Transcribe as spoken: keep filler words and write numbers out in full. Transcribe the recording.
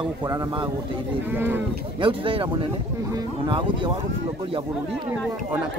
Gũkũra na magũteithĩrĩria, tondũ nĩ arutĩte wĩra mũnene ona wa gũthiĩ wa gũtongoria bũrũri ona.